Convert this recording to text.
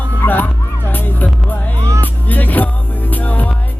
กำลังใจสั่นไหวอยากจะขอมือเธอไว้